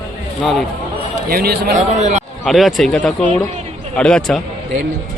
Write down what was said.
నాలుగు. ఏం న్యూస్? అడగచ్చా? ఇంకా తక్కువ కూడా అడగచ్చా? దేన్ని?